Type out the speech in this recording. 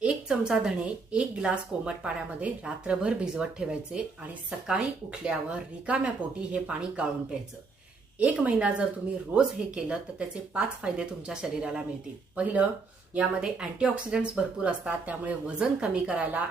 एक चमचा धणे एक ग्लास कोमट पाण्यामध्ये रात्रभर भिजवत ठेवायचे आणि सकाळी उठल्यावर रिकाम्या पोटी हे पाणी गाळून प्यायचं. एक महिना जर तुम्ही रोज हे केलं तर त्याचे 5 फायदे तुमच्या शरीराला मिळतील. पहिलं, यामध्ये अँटीऑक्सिडंट्स भरपूर असतात, त्यामुळे वजन कमी करायला.